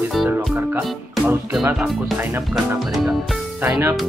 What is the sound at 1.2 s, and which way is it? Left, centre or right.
Speech, centre.